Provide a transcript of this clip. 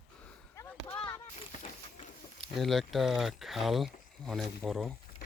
এল একটা খাল, অনেক বড়।